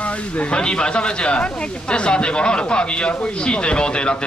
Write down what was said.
花枝排啥物食？这3块5口就120啊，4块5块6块。